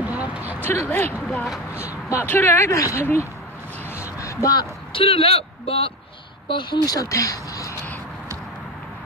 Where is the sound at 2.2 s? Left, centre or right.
Left.